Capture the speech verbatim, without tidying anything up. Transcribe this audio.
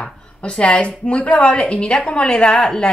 O sea, es muy probable, y mira cómo le da la